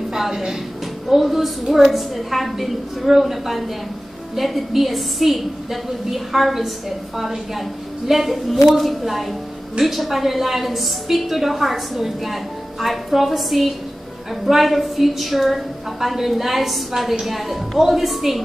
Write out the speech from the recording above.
Father. All those words that have been thrown upon them, let it be a seed that will be harvested, Father God. Let it multiply, reach upon their life and speak to their hearts, Lord God. I prophesy a brighter future upon their lives, Father God. And all these things.